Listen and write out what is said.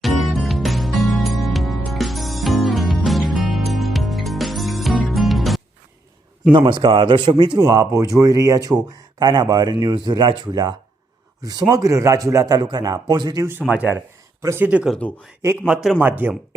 નમસ્કાર દર્શક મિત્રો, આપ જોઈ રહ્યા છો કાનાબાર ન્યૂઝ રાજુલા. સમગ્ર રાજુલા તાલુકાના પોઝિટિવ સમાચાર પ્રસિદ્ધ કરતું એકમાત્ર માધ્યમ.